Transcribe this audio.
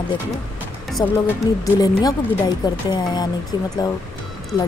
देख लो, सब लोग अपनी दुल्हनिया को विदाई करते हैं, यानी कि मतलब।